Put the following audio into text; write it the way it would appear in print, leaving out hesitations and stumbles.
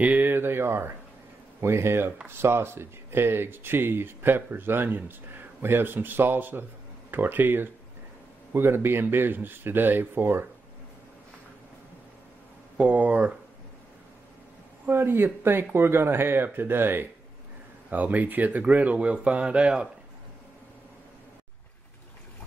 Here they are. We have sausage, eggs, cheese, peppers, onions. We have some salsa, tortillas. We're going to be in business today for what do you think we're going to have today? I'll meet you at the griddle. We'll find out.